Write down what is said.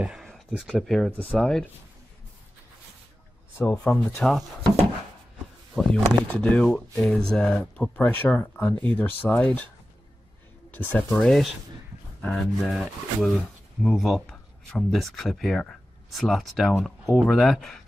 This clip here at the side. So from the top, what you'll need to do is put pressure on either side to separate, and it will move up from this clip here. It slots down over that.